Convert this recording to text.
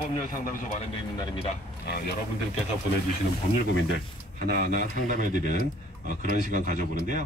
법률 상담소 마련되어 있는 날입니다. 여러분들께서 보내주시는 법률 고민들 하나하나 상담해드리는 그런 시간 가져보는데요.